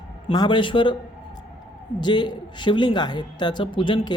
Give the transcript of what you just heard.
महाबळेश्वर जे शिवलिंग आहे त्याचं पूजन केलं.